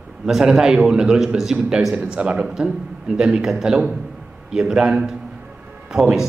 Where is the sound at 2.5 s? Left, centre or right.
Centre.